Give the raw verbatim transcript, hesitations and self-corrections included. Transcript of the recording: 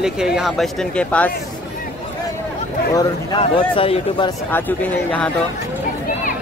है यहाँ bus stand के पास और बहुत सारे यूट्यूबर्स आ चुके हैं यहाँ तो।